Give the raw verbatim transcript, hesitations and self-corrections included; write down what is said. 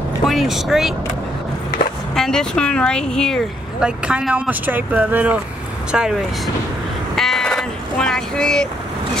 pointing straight, and this one right here, like kind of almost straight but a little sideways. And when I swing it, you